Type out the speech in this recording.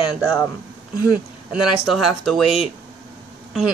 And then I still have to wait.